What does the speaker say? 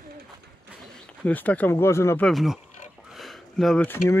To jest taka mgła, że na pewno nawet nie